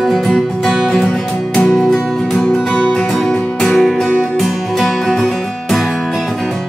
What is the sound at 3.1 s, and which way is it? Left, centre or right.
Music, centre.